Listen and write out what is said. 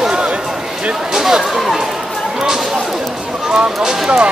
여기가 그 정도. 아, 가봅시다.